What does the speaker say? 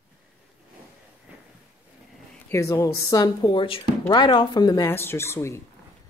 Here's a little sun porch right off from the master suite.